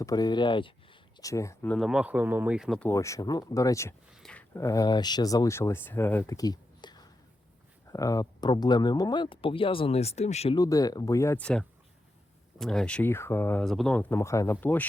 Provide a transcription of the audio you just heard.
Перевіряють, чи не намахуємо ми їх на площу. Ну, до речі, ще залишились такий проблемний момент, пов'язаний з тим, що люди бояться, що їх забудовник намахає на площі.